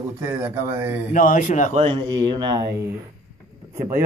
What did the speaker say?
Usted acaba de... No, es una jugada y una... Se podía.